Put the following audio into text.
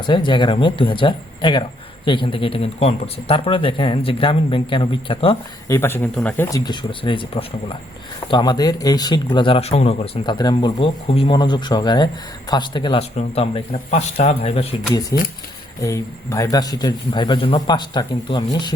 আছে যে 11 মে 2011। তো এখান থেকে এটা কিন্তু কমন পড়ছে। তারপরে দেখেন যে গ্রামীণ ব্যাংক কেন বিখ্যাত, এই পাশে কিন্তু ওনাকে জিজ্ঞেস করেছেন এই যে প্রশ্নগুলো। তো আমাদের এই শিটগুলো যারা সংগ্রহ করেছেন তাদের আমি বলবো খুবই মনোযোগ সহকারে ফার্স্ট থেকে লাস্ট পর্যন্ত আমরা এখানে 5টা ভাইবা শিট দিয়েছি। এই ভাইবা শিটের ভাইবার জন্য 5টা কিন্তু আমি।